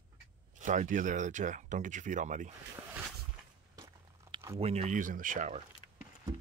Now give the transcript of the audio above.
The idea there that you don't get your feet all muddy when you're using the shower.